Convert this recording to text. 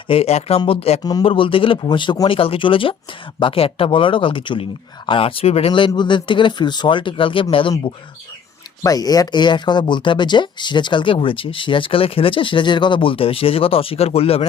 এক নম্বর বলতে গেলে ভুবনেশ্বর কুমারই কালকে চলেছে, বাকি একটা বলারও কালকে চলেনি। আর আরসিবির ব্যাটিং লাইন বলতে গেলে ফিল সল্ট কালকে একদম ভাই, এই একটা কথা বলতে হবে যে সিরাজ কালকে ঘুরেছে, সিরাজ কালকে খেলেছে, সিরাজের কথা বলতে হবে, সিরাজের কথা অস্বীকার করলে হবে না।